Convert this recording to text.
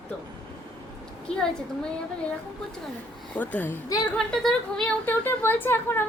তো কি হয়েছে, তুমি আবার এরকম করছো কেন? কোথায়? 1.5 ঘন্টা ধরে ঘুমিয়ে উঠে উঠে বলছে এখন।